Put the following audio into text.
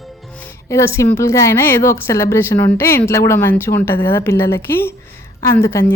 ఏదో సింపుల్గా అయినా ఏదో ఒక సెలబ్రేషన్ ఉంటే ఇంట్లో కూడా మంచిగా ఉంటుంది కదా పిల్లలకి, అందుకని.